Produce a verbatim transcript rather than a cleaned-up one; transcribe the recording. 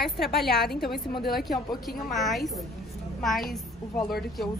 Mais trabalhada, então esse modelo aqui é um pouquinho mais, mais o valor do que os